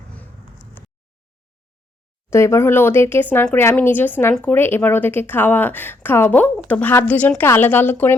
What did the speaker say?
তো এবার হলো ওদেরকে স্নান করে, আমি নিজেও স্নান করে এবার ওদেরকে খাওয়াবো। তো ভাত দুজনকে আলাদা আলাদা করে।